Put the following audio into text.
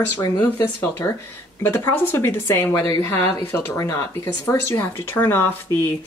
First, remove this filter, but the process would be the same whether you have a filter or not, because first you have to turn off the